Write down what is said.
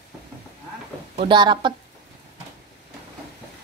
Udah rapet.